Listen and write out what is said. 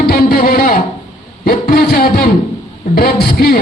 అంతా కూడా ఎక్కువ శాతం డ్రగ్స్ కి.